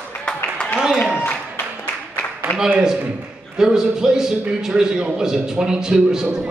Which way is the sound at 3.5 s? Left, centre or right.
Centre.